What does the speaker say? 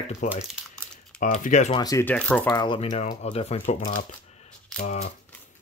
To play. If you guys want to see a deck profile, let me know. I'll definitely put one up.